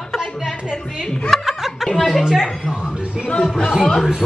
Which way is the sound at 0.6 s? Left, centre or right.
Centre.